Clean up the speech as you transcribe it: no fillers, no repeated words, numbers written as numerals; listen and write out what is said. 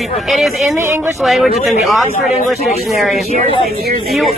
It is in the English language. It's in the Oxford English Dictionary. You.